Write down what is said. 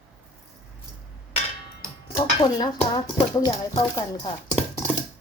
ก็คนนะคะคนทุกอย่างให้เข้ากันค่ะ